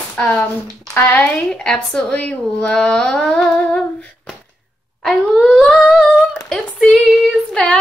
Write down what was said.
I absolutely love Ipsy's.